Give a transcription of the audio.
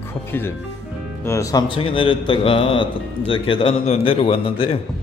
커피점. 3층에 내렸다가 이제 계단으로 내려왔는데요.